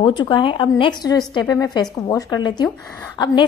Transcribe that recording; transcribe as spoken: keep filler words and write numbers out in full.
हो चुका है। अब नेक्स्ट जो स्टेप है, मैं फेस को वॉश कर लेती हूँ। अब नेक्स्ट।